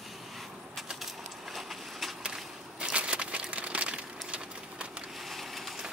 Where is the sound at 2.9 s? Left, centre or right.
Right.